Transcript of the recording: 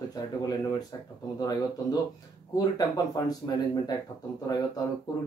Charitable Endowments Act 1951, Coorg Temple Funds Management Act 1956, Coorg.